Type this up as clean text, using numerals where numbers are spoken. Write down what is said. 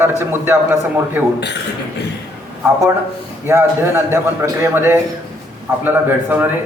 प्रकारचे मुद्दे आपल्यासमोर ठेवून आपण या अध्ययन अध्यापन प्रक्रियेमध्ये आपल्याला भेडसावणारे.